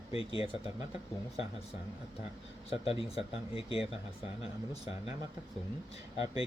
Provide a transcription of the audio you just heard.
Appeke satamaddakkhuṃ, sahassaṃ atha sattariṃ. Sataṃ eke sahassānaṃ, amanussānamaddasuṃ.